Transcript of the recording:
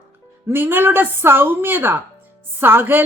നിങ്ങളുടെ സൗമ്യത സകല